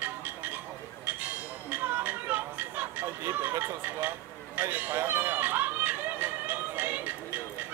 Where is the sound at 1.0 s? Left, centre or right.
Right.